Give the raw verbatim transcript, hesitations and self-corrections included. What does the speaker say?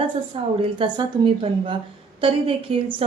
जसा आवडेल तसा तुम्ही बनवा. तरी देखील.